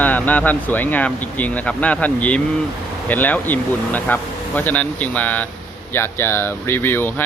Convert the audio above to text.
หน้าท่านสวยงามจริงๆนะครับ หน้าท่านยิ้มเห็นแล้วอิ่มบุญนะครับ เพราะฉะนั้นจึงมาอยากจะรีวิวให้